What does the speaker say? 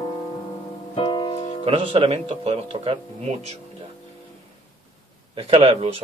Con esos elementos podemos tocar mucho ya. Escala de blues.